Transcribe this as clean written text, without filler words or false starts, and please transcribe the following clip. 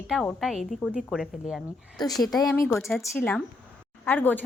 এটা ওটা এদিক ওদিক করে ফেলি আমি। তো সেটাই আমি গোছাচ্ছিলাম। আর গোছানোর।